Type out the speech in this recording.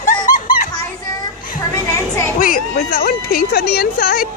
Kaiser Permanente. Wait, was that one pink on the inside?